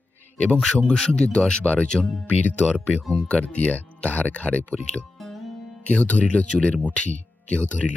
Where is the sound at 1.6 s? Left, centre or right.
Left.